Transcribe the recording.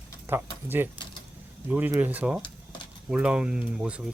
다 이제 요리를 해서 올라온 모습을.